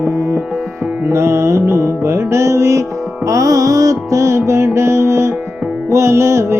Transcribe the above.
ನಾನು ಬಡವಿ ಆತ ಬಡವ ಒಲವೇ.